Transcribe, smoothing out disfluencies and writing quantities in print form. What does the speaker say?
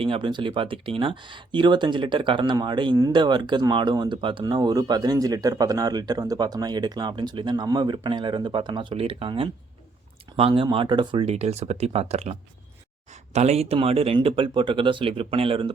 அப்படின்னு சொல்லி பார்த்துக்கிட்டிங்கன்னா 25 லிட்டர் கறந்த மாடு. இந்த வர்க்க மாடும் வந்து பார்த்தோம்னா ஒரு 15 லிட்டர் 16 லிட்டர் வந்து பார்த்தோம்னா எடுக்கலாம் அப்படின்னு சொல்லி தான் நம்ம விற்பனையாளர் வந்து பார்த்தோம்னா சொல்லியிருக்காங்க. வாங்க மாட்டோட ஃபுல் டீட்டெயில்ஸை பற்றி பார்த்துடலாம். தலையீத்து மாடு 2 பல் போட்டிருக்கிறதா சொல்லி விற்பனையில இருந்து.